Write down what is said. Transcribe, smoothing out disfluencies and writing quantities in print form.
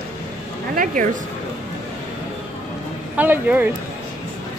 I like yours. I like yours.